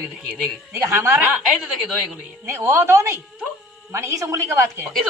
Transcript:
देखिए, देखिए। देखिए, हमारा हाँ, ऐसे देखिए, दो उंगली है। नहीं, वो दो नहीं। तो? माने इस उंगली का बात किया। इस।